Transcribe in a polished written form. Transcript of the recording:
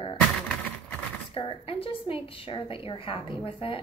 Skirt and just make sure that you're happy with it.